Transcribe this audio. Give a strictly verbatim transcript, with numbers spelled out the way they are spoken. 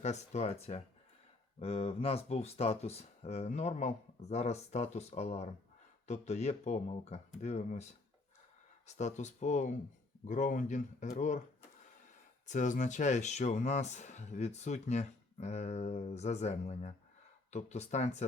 Така ситуація. Е, В нас був статус е, normal, зараз статус alarm. Тобто є помилка. Дивимось. Статус по grounding error. Це означає, що в нас відсутнє е, заземлення. Тобто станція.